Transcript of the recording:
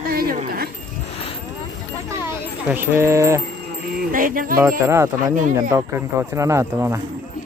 Cái xe nó cái nào tụi nó nhìn nhận đâu cần cầu cho nó nào tụi nó này.